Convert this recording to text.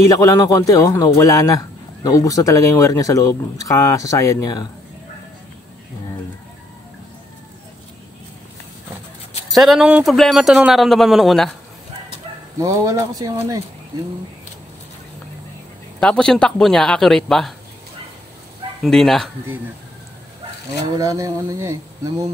Hila ko lang ng konti, oh. No, wala na. Naubos na talaga yung wire niya sa loob. Saka sa sayad niya. Ayan. Sir, anong problema to nung naramdaman mo nung una? Nawawala kasi yung ano eh. Yung Tapos yung takbo niya, accurate ba? Hindi na. Hindi na. Nawawala na yung ano niya eh.